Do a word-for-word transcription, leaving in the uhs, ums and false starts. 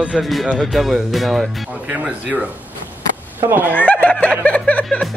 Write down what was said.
Have you uh, hooked up with in L A? On camera, zero. Come on.